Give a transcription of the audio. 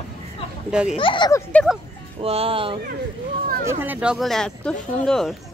Doggy. Wow, এখানে ডগগুলো এত সুন্দর।